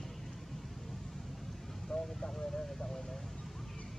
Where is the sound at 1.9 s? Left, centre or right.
Left.